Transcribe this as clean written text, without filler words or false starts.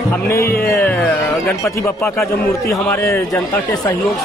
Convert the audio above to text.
हमने ये गणपति बप्पा का जो मूर्ति हमारे जनता के सहयोग।